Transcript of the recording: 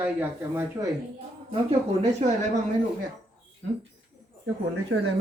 อยากจะมาช่วย น้องเจ้าขุนได้ช่วยอะไรบ้างไหมลูกเนี่ย หึ เจ้าขุนได้ช่วยอะไรไหม